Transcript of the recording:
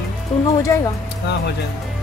तो उनका हो जाएगा? हाँ, हो जाएगा।